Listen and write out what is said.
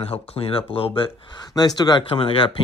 Help clean it up a little bit. And I still gotta come in, I gotta paint.